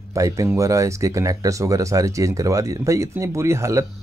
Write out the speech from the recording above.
Piping वगैरह, इसके connectors वगैरह सारे चेंज करवा दिए। भाई इतनी बुरी हालत।